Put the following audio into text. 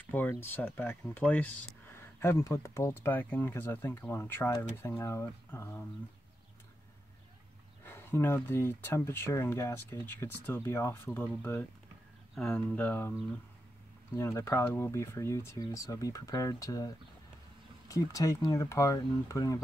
Board set back in place. Haven't put the bolts back in because I think I want to try everything out. You know, the temperature and gas gauge could still be off a little bit, and you know, they probably will be for you too, so be prepared to keep taking it apart and putting it